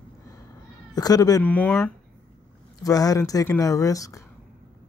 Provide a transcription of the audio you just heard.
It could have been more if I hadn't taken that risk.